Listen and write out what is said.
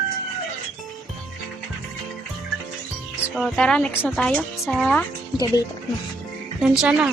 So, tara, next na tayo sa incubator na. Yan siya na.